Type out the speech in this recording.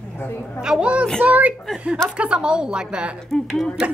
I was, sorry. That's because I'm old like that.